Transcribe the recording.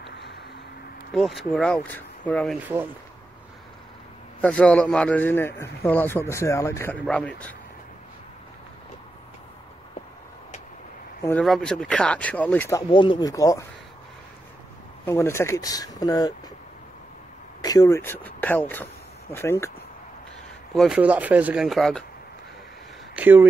But we're out, we're having fun. That's all that matters, isn't it? Well, that's what they say, I like to catch rabbits. And with the rabbits that we catch, or at least that one that we've got, I'm going to take it, going to cure its pelt, I think. We're going through that phase again, Crag. Curing.